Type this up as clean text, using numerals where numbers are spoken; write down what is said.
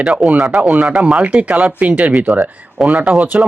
এটা ওন্নাটা multi colour প্রিন্টের ভিতরে। ওন্নাটা হচ্ছিল।